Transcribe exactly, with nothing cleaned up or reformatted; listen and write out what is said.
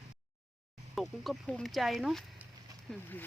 ตกก็ภูมิใจเนาะ